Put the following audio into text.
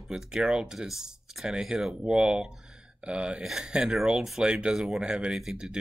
With Geralt has kind of hit a wall, and her old flame doesn't want to have anything to do.